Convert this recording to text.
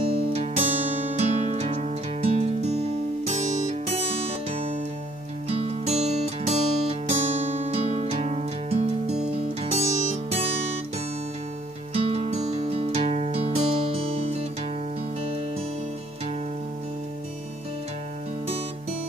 (no speech)